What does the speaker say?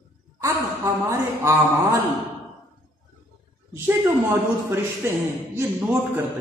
अब हमारे आमाल ये जो मौजूद फरिश्ते हैं ये नोट करते।